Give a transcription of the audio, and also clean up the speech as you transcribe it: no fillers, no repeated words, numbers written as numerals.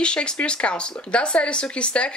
E Shakespeare's Counselor. Da série Sookie Stack,